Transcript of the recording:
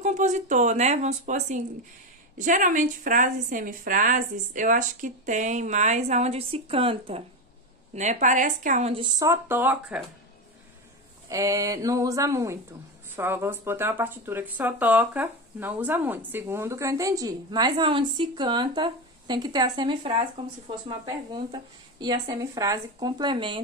Compositor, né? Vamos supor assim, geralmente frases e semifrases, eu acho que tem mais aonde se canta, né? Parece que aonde só toca, não usa muito. Só, vamos supor, tem uma partitura que só toca, não usa muito, segundo o que eu entendi. Mas aonde se canta, tem que ter a semifrase como se fosse uma pergunta e a semifrase complementa.